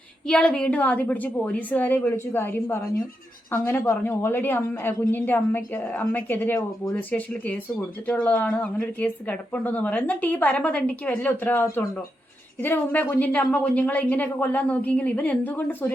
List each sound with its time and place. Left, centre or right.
0.3 s a woman's voice: centre